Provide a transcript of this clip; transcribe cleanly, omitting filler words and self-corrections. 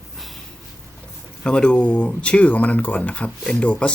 เรามาดูชื่อของมันกันก่อนนะครับ Endoplasmic